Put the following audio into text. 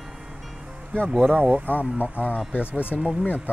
E agora a peça vai sendo movimentada.